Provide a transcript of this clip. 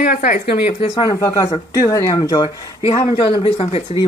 Guys, that is going to be it for this random vlog, guys. I do hope you have enjoyed. If you have enjoyed, then please don't forget to leave